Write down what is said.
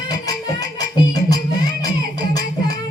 நந்தான்பட்டி குவனேச மச்சான்.